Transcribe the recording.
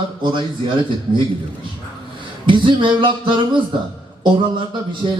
Orayı ziyaret etmeye geliyorlar. Bizim evlatlarımız da oralarda bir şeyler.